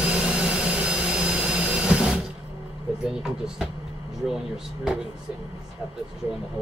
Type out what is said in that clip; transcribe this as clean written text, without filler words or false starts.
Because then you can just drill in your screw in the same step that's drilling the hole.